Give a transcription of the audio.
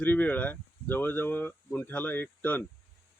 दुसरी वेळ आहे, जवळजवळ गुंठ्याला 1 टन.